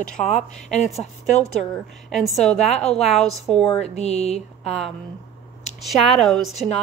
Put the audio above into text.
Top, and it's a filter, and so that allows for the shadows to not